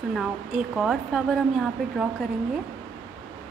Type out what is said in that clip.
तो नाउ एक और फ्लावर हम यहाँ पे ड्रॉ करेंगे।